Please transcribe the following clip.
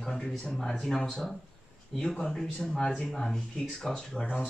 Contribution margin आउँछ। यो contribution मार्जिनमा हामी फिक्स कस्ट घटाउँछौँ।